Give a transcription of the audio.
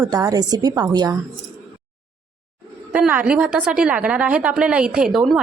होता रेसिपी पाहूया. तर नारली भातासाठी लागणार आहेत आपल्याला इथे 2.